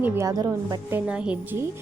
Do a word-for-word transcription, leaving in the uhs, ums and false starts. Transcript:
ನೀವು ಯಾವ್ದಾರು ಒಂದು ಬಟ್ಟೆನ ಹೆಜ್ಜಿ.